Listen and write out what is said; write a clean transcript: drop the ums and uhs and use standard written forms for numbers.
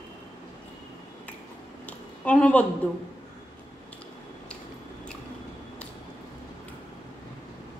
অনবদ্য।